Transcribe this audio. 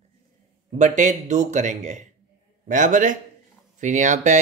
बटे 2 करेंगे, बराबर है। फिर यहाँ पे।